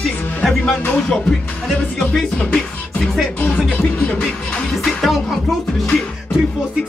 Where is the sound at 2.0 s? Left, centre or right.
Centre.